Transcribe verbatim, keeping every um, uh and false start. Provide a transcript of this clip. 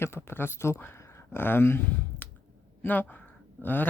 Po prostu um, no.